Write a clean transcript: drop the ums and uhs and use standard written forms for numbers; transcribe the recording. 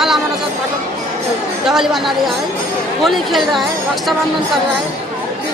हमारा साथ दिवाली मना रहा है, होली खेल रहा है, रक्षाबंधन कर रहा है।